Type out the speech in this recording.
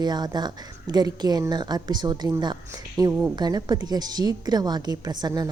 ಗರಿಕೆಯನ್ನು ಅರ್ಪಿಸೋದ್ರಿಂದ ನೀವು ಗಣಪತಿಗೆ ಶೀಘ್ರವಾಗಿ ಪ್ರಸನ್ನ.